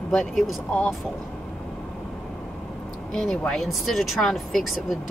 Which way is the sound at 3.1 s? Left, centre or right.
Centre.